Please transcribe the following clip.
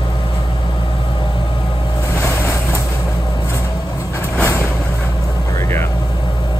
There we go.